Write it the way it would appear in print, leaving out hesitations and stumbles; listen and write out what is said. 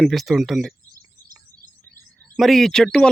కనిపిస్తూ ఉంటుంది. మరి ఈ చెట్టు వల్ల.